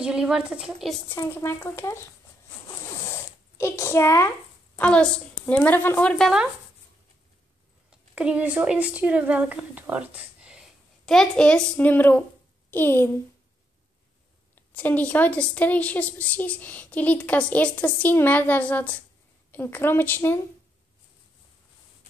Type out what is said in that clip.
Jullie is het dan gemakkelijker. Ik ga alles nummeren van oorbellen. Kunnen jullie zo insturen welke het wordt. Dit is nummer 1. Het zijn die gouden sterretjes precies. Die liet ik als eerste zien, maar daar zat een krommetje in.